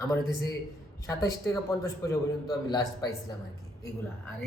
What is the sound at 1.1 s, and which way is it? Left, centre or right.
A man's voice, centre.